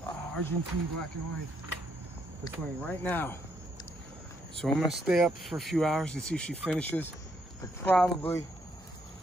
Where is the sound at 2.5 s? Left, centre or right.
Centre.